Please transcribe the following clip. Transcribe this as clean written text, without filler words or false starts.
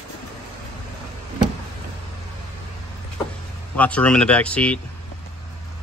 Lots of room in the back seat.